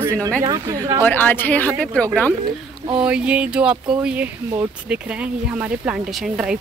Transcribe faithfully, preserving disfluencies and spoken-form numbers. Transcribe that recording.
दिनों में। और आज है यहाँ पे प्रोग्राम। और ये जो आपको ये बोर्ड्स दिख रहे हैं, ये हमारे प्लांटेशन ड्राइव।